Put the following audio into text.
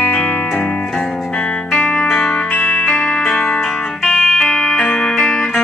(no speech)